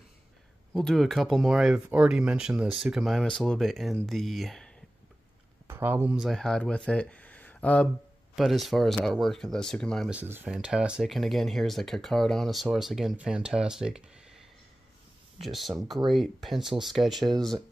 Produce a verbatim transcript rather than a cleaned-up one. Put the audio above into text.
We'll do a couple more. I've already mentioned the Suchomimus a little bit in the problems I had with it. Uh, but as far as artwork, the Suchomimus is fantastic. And again, here's the Carcharodontosaurus, again, fantastic. Just some great pencil sketches.